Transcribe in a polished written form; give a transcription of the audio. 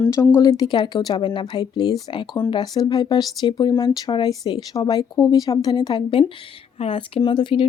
জঙ্গলের দিকে আর কেউ যাবেন না ভাই প্লিজ। এখন রাসেল ভাইপার্স যে পরিমাণ ছড়াইছে, সবাই খুবই সাবধানে থাকবেন। আর আজকের মতো ভিডিও।